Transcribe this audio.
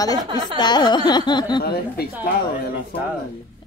Está despistado. Está despistado de la zona.